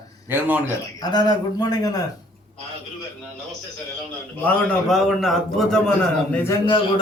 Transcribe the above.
జగన్మోహన్ గారు. అన్నా, good morning అన్న. బాగున్నా, బాగున్నా, అద్భుతం అన్న, నిజంగా కూడా.